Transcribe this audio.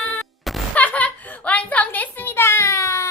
완성됐습니다.